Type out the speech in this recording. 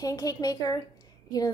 Pancake maker, you know,